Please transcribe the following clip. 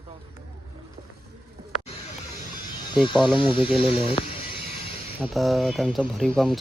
ते कॉलम उभे केलेले आहेत. आता त्यांचं भरीव काम.